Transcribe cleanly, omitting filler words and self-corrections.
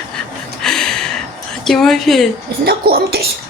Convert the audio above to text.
Тимофей. Знакомьтесь.